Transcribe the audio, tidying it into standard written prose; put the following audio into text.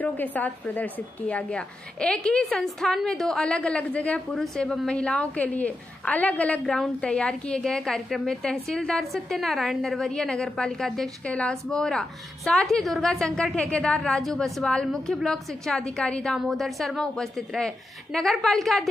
के साथ प्रदर्शित किया गया। एक ही संस्थान में दो अलग अलग जगह पुरुष एवं महिलाओं के लिए अलग अलग ग्राउंड तैयार किए गए। कार्यक्रम में तहसीलदार सत्यनारायण नरवरिया, नगर पालिका अध्यक्ष कैलाश बोहरा, साथ ही दुर्गा शंकर ठेकेदार राजू बसवाल, मुख्य ब्लॉक शिक्षा अधिकारी दामोदर शर्मा उपस्थित रहे। नगर पालिका।